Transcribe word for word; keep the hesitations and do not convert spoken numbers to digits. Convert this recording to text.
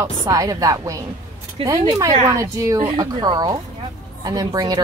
Outside of that wing. Then you might wanna do a curl and then bring it